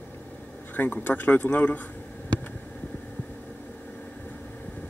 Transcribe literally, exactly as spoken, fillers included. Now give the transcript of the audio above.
Geen contactsleutel nodig.